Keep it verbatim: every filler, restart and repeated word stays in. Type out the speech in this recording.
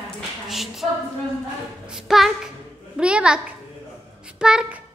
Şşt. Spark. Buraya bak. Spark.